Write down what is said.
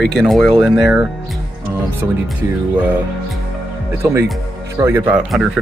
Break-in oil in there. So we need to, they told me I should probably get about 150